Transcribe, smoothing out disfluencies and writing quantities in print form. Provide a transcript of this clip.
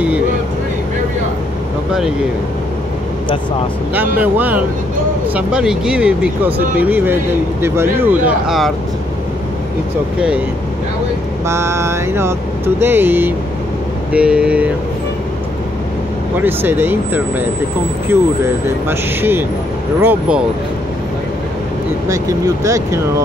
Give it. Nobody give it. That's awesome. Number one, somebody give it because they believe it, they value the art. It's okay. But you know, today the what do you say, the internet, the computer, the machine, the robot, it making new technology.